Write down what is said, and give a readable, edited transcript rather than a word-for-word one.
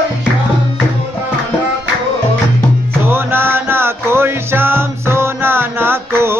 सोना ना कोई श्याम, सोना ना कोई।